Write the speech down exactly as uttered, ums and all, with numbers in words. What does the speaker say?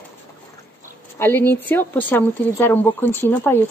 All'inizio possiamo utilizzare un bocconcino per aiutare.